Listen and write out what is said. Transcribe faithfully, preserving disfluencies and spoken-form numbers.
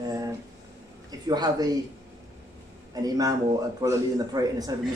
Uh, if you have a an imam or a brother leading the prayer in a Salafi.